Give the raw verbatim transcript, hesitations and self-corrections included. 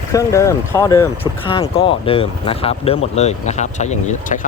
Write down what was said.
เครื่องเดิมท่อเดิมชุดข้างก็เดิมนะครับ เดิมหมดเลยนะครับ ใช้อย่างนี้ใช้